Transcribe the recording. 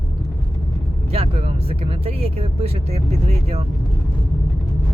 Дякую вам за коментарі, які ви пишете під відео.